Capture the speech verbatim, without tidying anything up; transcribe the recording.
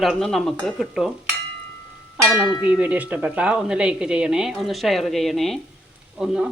തുടർന്ന് നമുക്ക് കിട്ടും. അപ്പോൾ നമുക്ക് ഈ വീഡിയോ ഇഷ്ടപ്പെട്ടാൽ ഒന്ന് ലൈക്ക് ചെയ്യണേ, ഒന്ന് ഷെയർ ചെയ്യണേ, ഒന്ന്.